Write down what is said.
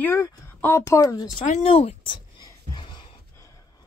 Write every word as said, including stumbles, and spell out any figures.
You're all part of this. I know it.